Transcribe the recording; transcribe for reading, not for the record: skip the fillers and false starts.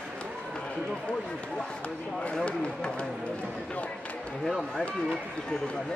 I don't think he's trying. They hit him. I actually looked at the kid that got hit.